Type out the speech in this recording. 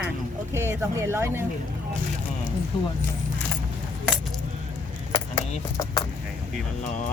โอเค2 เหรียญ 100 เป็นทวน อันนี้ ของพี่มันร้อน